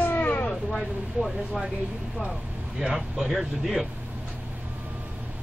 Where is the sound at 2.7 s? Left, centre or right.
Centre.